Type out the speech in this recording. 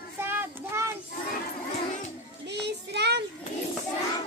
सावधान, विश्राम।